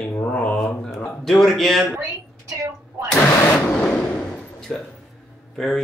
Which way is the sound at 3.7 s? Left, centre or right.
Centre.